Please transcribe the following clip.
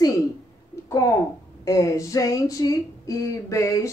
Sim, com gente e beije.